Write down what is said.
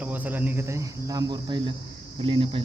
प्रवासाला निघत आहे. लांबवर पाहिलं तर लेण्या पाहिलं.